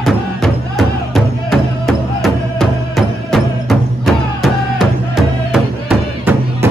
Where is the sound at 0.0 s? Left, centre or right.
Centre.